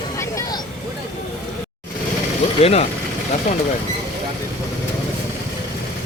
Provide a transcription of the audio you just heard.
ఏనా రసం ఉండదు.